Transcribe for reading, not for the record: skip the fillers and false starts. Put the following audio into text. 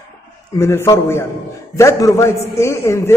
من الفرو يعني، that provides a in their.